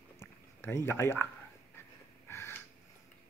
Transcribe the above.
赶紧压一压。